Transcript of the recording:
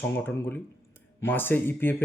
সংগঠনগুলি। মাসে ইপিএফ।